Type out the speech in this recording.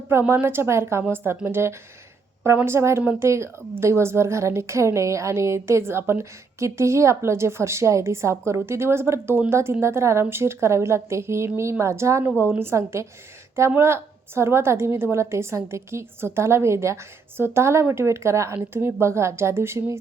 प्रमाणाच्या बाहेर कामं असतात. म्हणजे प्रमाणाच्या बाहेर म्हणते दिवसभर घराने खेळणे आणि तेच आपण कितीही आपलं जे फरशी आहे ती साफ करू, ती दिवसभर दोनदा तीनदा तर आरामशीर करावी लागते, ही मी माझ्या अनुभवावरून सांगते. त्यामुळं सर्वात आधी मी तुम्हाला ते सांगते की स्वतःला वेळ द्या, स्वतःला मोटिवेट करा आणि तुम्ही बघा ज्या दिवशी मी.